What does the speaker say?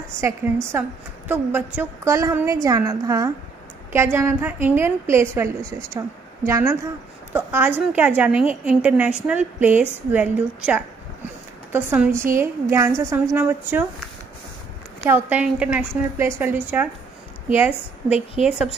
Second sum. तो बच्चों कल हमने जाना था, क्या जाना था? Indian place value system जाना था। तो आज हम क्या जानेंगे? International place value chart. तो समझिए, ध्यान से समझना बच्चों, क्या होता है international place value chart. Yes, देखिए सबसे